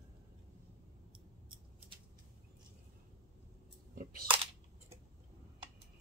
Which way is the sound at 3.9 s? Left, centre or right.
Right.